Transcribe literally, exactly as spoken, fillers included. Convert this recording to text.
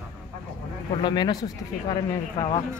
Por lo menos justificar en el trabajo.